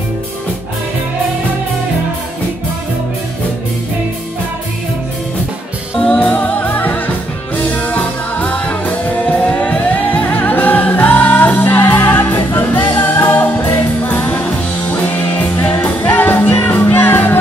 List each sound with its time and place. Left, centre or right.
6.1 s music: left